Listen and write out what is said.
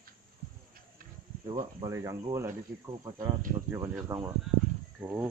Tu, Pak, Balai Janggo lah di siko upacara tanggal 7 banjir patang, Pak. Oh.